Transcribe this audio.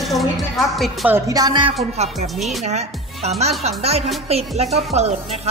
สวิตช์นะครับปิดเปิดที่ด้านหน้าคนขับแบบนี้นะฮะสามารถสั่งได้ทั้งปิดและก็เปิดนะครับ